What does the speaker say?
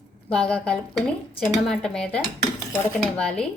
బాగా కలుపుకుని చిన్న మంట మీద ఉడకనివ్వాలి.